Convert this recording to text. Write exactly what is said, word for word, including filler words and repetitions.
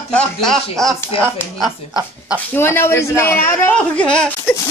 This is good shit. It's self-adhesive. You wanna know what it's made out of? Oh, God.